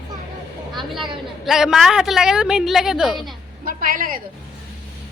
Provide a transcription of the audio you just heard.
আমি লাগাবি না। লাগে, মার হাতে লাগাই দাও, মেহেন্দি লাগাই দাও। আমার পায়ে লাগাই দাও।